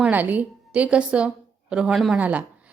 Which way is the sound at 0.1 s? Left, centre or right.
Right.